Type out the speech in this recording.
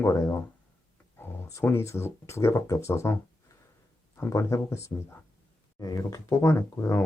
거래요. 손이 두 개밖에 없어서 한번 해보겠습니다. 네, 이렇게 뽑아냈고요.